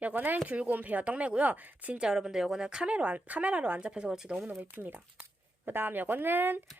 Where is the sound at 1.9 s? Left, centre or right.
Centre.